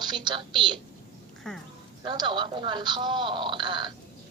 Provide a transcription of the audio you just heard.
ฟิศจะปิด ค่ะ เนื่องจากว่าเป็นวันพ่ออ่ะ